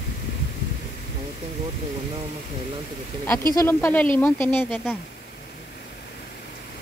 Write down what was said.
Allá tengo otro guanabo más adelante que tiene. Aquí solo un palo de limón tenés, ¿verdad?